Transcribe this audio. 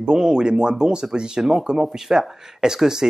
Bon ou il est moins bon ce positionnement? Comment puis-je faire? Est-ce que c'est